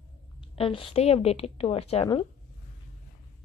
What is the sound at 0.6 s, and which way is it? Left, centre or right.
A woman's voice, left.